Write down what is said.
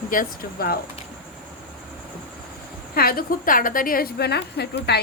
Just wow. হ্যাঁ, তো খুব তাড়াতাড়ি আসবে না, একটু টাইম।